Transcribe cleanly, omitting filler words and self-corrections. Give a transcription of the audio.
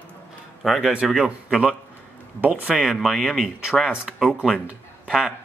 All right, guys, here we go. Good luck. Bolt Fan, Miami. Trask, Oakland. Pat,